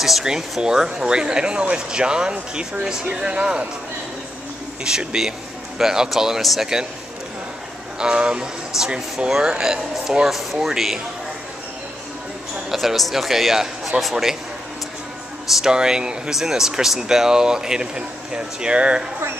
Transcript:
See Scream 4. We're waiting. I don't know if John Kiefer is here or not. He should be, but I'll call him in a second. Scream 4 at 4:40. I thought it was, okay, yeah, 4:40. Starring, who's in this? Kristen Bell, Hayden Panettiere.